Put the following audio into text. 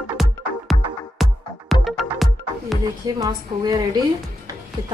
ये देखिए मास्क हो गया रेडी। कितना।